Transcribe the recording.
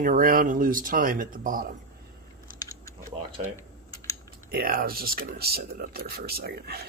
Around and lose time at the bottom. Loctite? Yeah, I was just going to set it up there for a second.